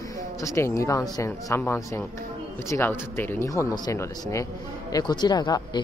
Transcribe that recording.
そして2番線、3番線、うちが映っている2本の線路ですね。こちらが